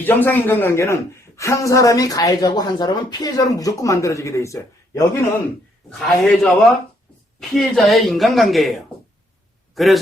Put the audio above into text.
비정상 인간관계는 한 사람이 가해자고 한 사람은 피해자로 무조건 만들어지게 돼 있어요. 여기는 가해자와 피해자의 인간관계예요. 그래서